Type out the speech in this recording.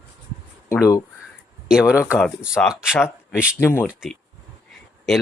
ఎవరో కాదు, సాక్షాత్ విష్ణుమూర్తి.